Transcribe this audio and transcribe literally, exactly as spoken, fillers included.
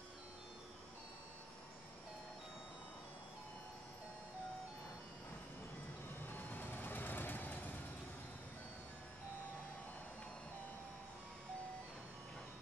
(no speech)